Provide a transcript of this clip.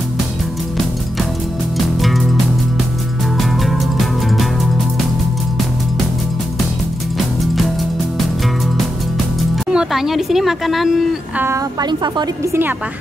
Mau tanya, di sini makanan paling favorit di sini apa?